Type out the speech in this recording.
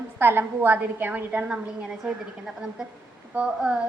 സ്ഥലം പോവാതിരിക്കാൻ വേണ്ടിയിട്ടാണ് നമ്മളിങ്ങനെ ചെയ്തിരിക്കുന്നത്. അപ്പോൾ നമുക്ക് ഇപ്പോൾ